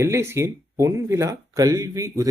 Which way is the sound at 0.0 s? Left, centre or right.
Centre.